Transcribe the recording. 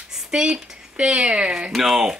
State Fair. No.